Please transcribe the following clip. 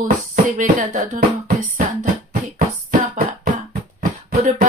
Sibika.